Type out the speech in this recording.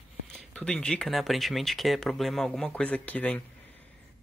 Tudo indica, né, aparentemente, que é problema, alguma coisa que vem.